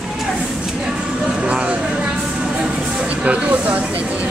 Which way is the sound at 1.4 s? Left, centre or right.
Right.